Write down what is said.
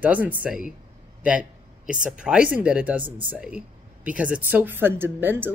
Doesn't say that is surprising that it doesn't say, because it's so fundamentally.